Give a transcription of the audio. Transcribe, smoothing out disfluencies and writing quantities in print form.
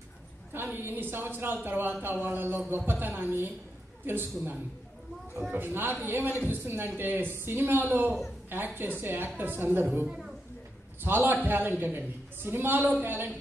కానీ ఇన్ని సంవత్సరాల తర్వాత వాళ్ళలో గొప్పతనాన్ని తెలుసుకున్నాను. నాకు ఏమనిపిస్తుందంటే సినిమాలో యాక్ట్ చేసే యాక్టర్స్ అందరూ చాలా టాలెంటెడ్ అండి. సినిమాలో టాలెంట్.